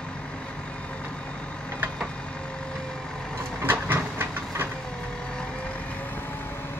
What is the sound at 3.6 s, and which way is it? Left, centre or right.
Vehicle, right.